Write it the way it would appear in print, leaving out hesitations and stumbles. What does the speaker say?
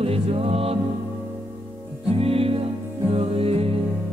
Les hommes, tu as pleuré.